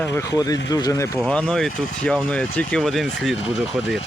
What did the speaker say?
Виходить дуже непогано, і тут явно я тільки в один слід буду ходити.